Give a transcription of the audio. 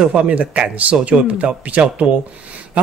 方面的感受就会比较多。然